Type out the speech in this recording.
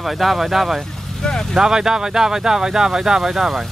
Dawaj, dawaj, dawaj. Dawaj, dawaj, dawaj, dawaj, dawaj, dawaj, dawaj.